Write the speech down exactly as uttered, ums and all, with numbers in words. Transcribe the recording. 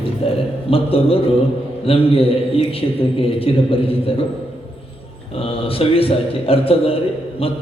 ಇದ್ದಾರೆ. ಮತ್ತೊಬ್ಬರು ನಮಗೆ ಈ ಕ್ಷೇತ್ರಕ್ಕೆ ಚಿರಪರಿಚಿತರು, ಸವ್ಯಸಾಚಿ ಅರ್ಥಧಾರಿ ಮತ್ತು.